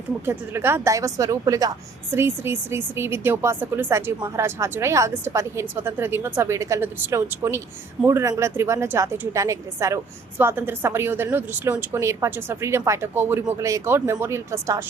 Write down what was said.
ముఖ్య అతిథులుగా దైవ స్వరూపులుగా శ్రీ శ్రీ శ్రీ శ్రీ విద్య ఉపాసకులు సంజీవ్ మహారాజ్ హాజరై ఆగస్టు 15 స్వతంత్ర దినోత్సవ వేడుకలను దృష్టిలో ఉంచుకుని మూడు రంగుల త్రివర్ణ జాతీయ జెండాను ఎగరేశారు. స్వాతంత్ర సమరయోధులను దృష్టిలో ఉంచుకుని ఏర్పాటు చేసిన freedom fighter Kovuri Mogalaiah Goud memorial trust.